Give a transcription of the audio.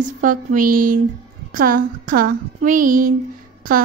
For queen, K, K, queen, K.